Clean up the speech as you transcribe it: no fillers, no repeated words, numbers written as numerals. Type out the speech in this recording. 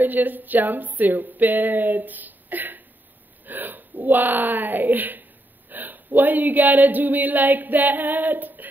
Gorgeous jumpsuit, bitch. Why? Why you gotta do me like that?